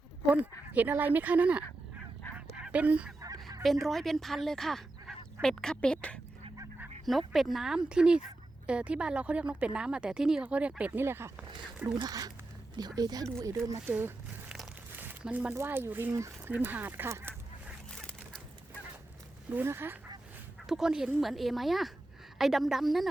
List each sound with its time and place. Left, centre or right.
0.7 s speech: right
2.6 s goose: centre
3.6 s speech: centre
7.0 s a woman's voice: centre
11.0 s speech: right
12.0 s speech: right
15.2 s speech: centre
15.5 s speech: right
19.5 s speech: right
20.7 s a woman's voice: centre